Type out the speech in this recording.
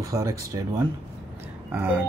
Forex trade one.